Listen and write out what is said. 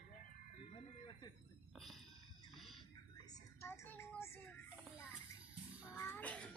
അതിങ്ങോട്ടില്ല.